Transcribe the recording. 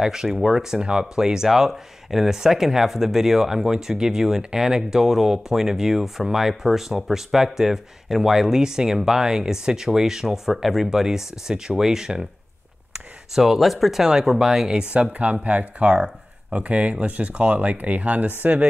Actually works and how it plays out. And in the second half of the video, I'm going to give you an anecdotal point of view from my personal perspective and why leasing and buying is situational for everybody's situation. So let's pretend like we're buying a subcompact car, okay? Let's just call it like a Honda Civic.